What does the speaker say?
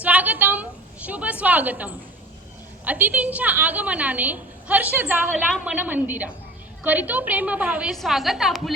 स्वागतम, शुभ स्वागतम. अतिथींच्या आगमनाने हर्ष जाहला मनमंदिरा, करीतो प्रेमभावे स्वागत आपुले.